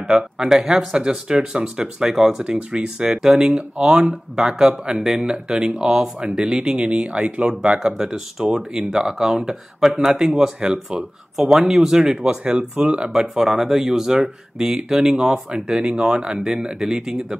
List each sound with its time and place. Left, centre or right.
0.0 s speech: centre
2.4 s speech: centre
13.1 s speech: centre